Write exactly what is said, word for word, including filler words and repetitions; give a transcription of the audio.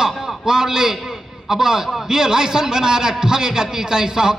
उहाँहरूले अब दिए लाइसेन्स बनाएर ठगेका ती चाहिँ सह।